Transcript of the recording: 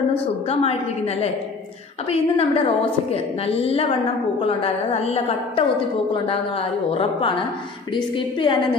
സുഖമായിട്ടിരിക്കുന്നല്ലേ? അപ്പോൾ ഇന്ന് നമ്മുടെ റോസയ്ക്ക് നല്ലവണ്ണം പൂക്കളുണ്ടാകുന്നത്, നല്ല കട്ട കുത്തി പൂക്കളുണ്ടാകുന്ന കാര്യം ഉറപ്പാണ്. വീഡിയോ സ്കിപ്പ് ചെയ്യാൻ.